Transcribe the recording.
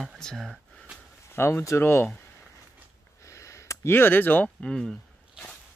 자, 아무쪼록 이해가 되죠?